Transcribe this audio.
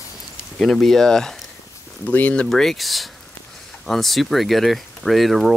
Gonna be bleeding the brakes on the Supra, get her ready to roll.